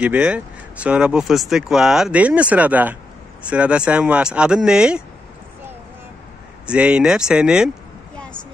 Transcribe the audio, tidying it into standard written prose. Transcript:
Gibi. Sonra bu fıstık var. Değil mi sırada? Sırada sen varsın. Adın ne? Zeynep. Zeynep senin? Yasin.